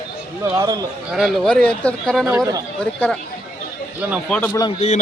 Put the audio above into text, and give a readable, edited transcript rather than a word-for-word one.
ಇಲ್ಲ, ಆರಲ್ಲ. ಆರಲ್ಲ. Worry ಎಂತದ್ ಕರನ? Worry, worry ಕರ. ಇಲ್ಲ, ನಾವು ಫೋಟೋ ಬೀಳಂಗ್.